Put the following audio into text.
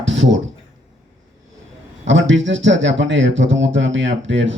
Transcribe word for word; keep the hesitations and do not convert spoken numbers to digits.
Four. আমার বিজনেসটা জাপানে প্রথমত আমি আপনার।